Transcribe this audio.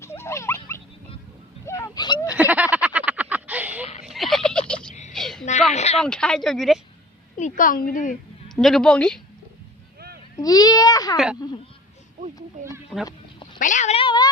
กล้องถ่ายเจ้าอยู่เด้ นี่กล้องอยู่ด้วย ยกนิ้วโป้งดิ เยี่ยม อุ้ย ครับ ไปแล้ว ไปแล้ว ไปแล้